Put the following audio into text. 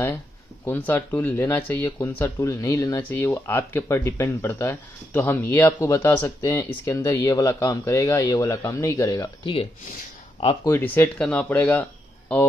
है कौन सा टूल लेना चाहिए, कौन सा टूल नहीं लेना चाहिए, वो आपके ऊपर डिपेंड पड़ता है। तो हम ये आपको बता सकते हैं इसके अंदर ये वाला काम करेगा, ये वाला काम नहीं करेगा, ठीक है। आपको डिसाइड करना पड़ेगा। और।